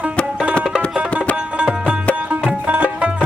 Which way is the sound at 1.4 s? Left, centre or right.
Right.